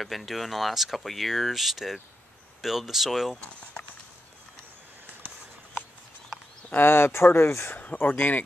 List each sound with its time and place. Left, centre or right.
0.0 s speech: centre
6.7 s speech: left
7.7 s speech: left